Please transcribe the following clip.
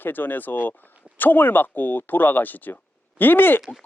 해전에서 총을 맞고 돌아가시죠. 이미.